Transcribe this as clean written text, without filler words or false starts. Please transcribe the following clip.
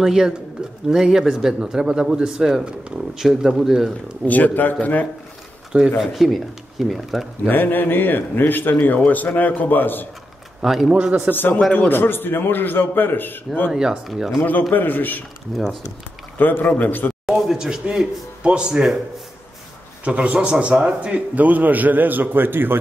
Je ne je bezbedno, treba da bude sve, čovjek da bude u Gdje vodi, takne? To je hemija, tak? Ne, ne, nije, ništa nije, ovo je sve na eko bazi. A i može da se opere Samo ti vodom? Učvrsti, ne možeš da opereš. Ja, jasno, jasno. Ne možeš da opereš više. Jasno. To je problem, što ovdje ćeš ti poslije 48 sati da uzmeš železo koje ti hoćeš.